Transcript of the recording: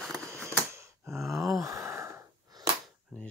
Now, I need